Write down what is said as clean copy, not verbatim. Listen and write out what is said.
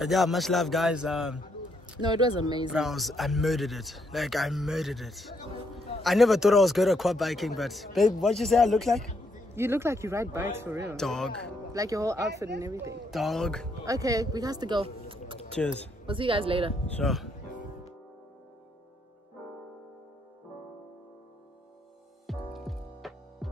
Yeah, much love, guys. No, it was amazing. Bro, I murdered it. Like, I murdered it. I never thought I was good at quad biking, but babe, what'd you say I look like? You look like you ride bikes for real. Dog. Like your whole outfit and everything. Dog. Okay, we have to go. Cheers. We'll see you guys later. Sure.